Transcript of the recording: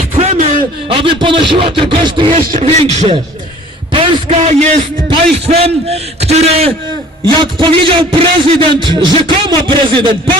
Chcemy, aby ponosiła te koszty jeszcze większe. Polska jest państwem, które, jak powiedział prezydent, rzekomo prezydent,